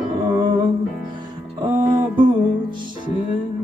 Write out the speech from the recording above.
Obudź się.